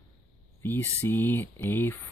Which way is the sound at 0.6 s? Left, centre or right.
Centre.